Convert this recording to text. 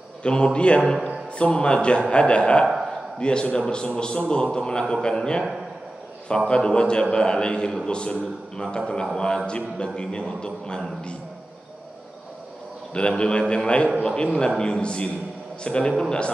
Kemudian thumma jahadaha, dia sudah bersungguh-sungguh untuk melakukannya, faqad wajaba alaihi al-ghusl, maka telah wajib baginya untuk mandi. Dalam riwayat yang lain, wa in lam yunzil, sekalipun enggak.